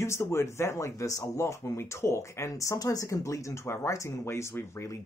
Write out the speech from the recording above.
Use the word that like this a lot when we talk, and sometimes it can bleed into our writing in ways we really